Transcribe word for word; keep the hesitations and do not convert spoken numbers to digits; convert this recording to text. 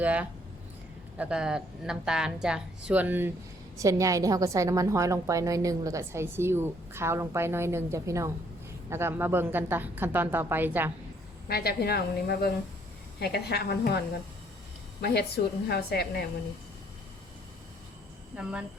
อ แล้วก็น้ำตาลจ้ะส่วน เส้นใหญ่นี่เราก็ใส่น้ำมันหอยลงไปหน่อยหนึงแล้วก็ใส่ซีอิ๊วขาวลงไปหน่อยหนึงจ้ะพี่น้อง แล้วก็มาเบิ่งกันตะขั้นตอนต่อไปจ้ะ มาจ้ะพี่น้องวันนี้มาเบิ่งให้กระทะฮ้อนๆก่อน มาเฮ็ดสูตรของเฮาแซ่บแน่มื้อนี้ น้ำมัน